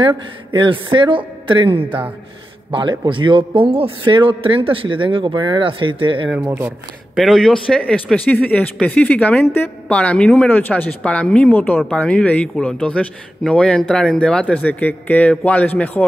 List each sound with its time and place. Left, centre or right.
0.5 s a man's voice: right
1.9 s speech: centre
2.7 s a man's voice: right
7.2 s speech: centre; by 16.1 s left